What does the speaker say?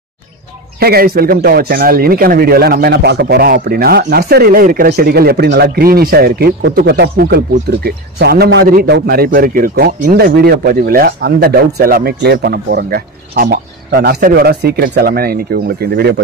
Hey guys, welcome to our channel. இன்னைக்கான வீடியோல நம்ம என்ன பார்க்க போறோம் அப்படின்னா, நர்சரியில இருக்கிற செடிகள் எப்படி நல்லா கிரீனிஷா இருக்கு, கொத்து கொத்தா பூக்கள் பூத்திருக்கு. ஸோ அந்த மாதிரி டவுட் நிறைய பேருக்கு இருக்கும். இந்த வீடியோ பதிவுல அந்த டவுட்ஸ் எல்லாமே கிளியர் பண்ண போறோங்க. ஆமா, நர்சரியோட சீக்ரெட்ஸ் எல்லாமே நான் இன்னைக்கு உங்களுக்கு இந்த வீடியோ.